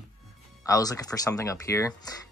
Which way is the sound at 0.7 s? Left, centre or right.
Centre.